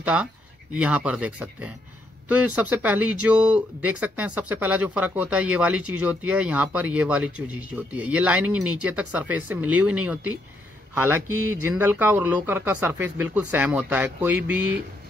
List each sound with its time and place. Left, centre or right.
0.0 s speech: centre